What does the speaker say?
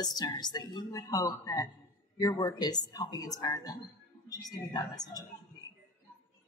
Listeners that you would hope that your work is helping inspire them? What would you say that message would be?